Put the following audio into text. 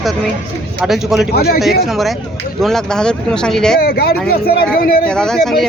तुम्ही अडलची क्वालिटी पाहू शकता, एकच नंबर आहे. 2,10,000 रुपये किंमत सांगलेली आहे आणि त्या दादाने सांगलेली.